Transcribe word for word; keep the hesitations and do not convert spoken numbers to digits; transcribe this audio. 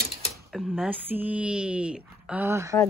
Messy. Uh,